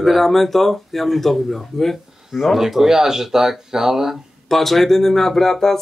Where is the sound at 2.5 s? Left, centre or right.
Centre.